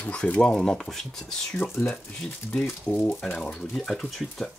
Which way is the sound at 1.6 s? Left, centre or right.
Left.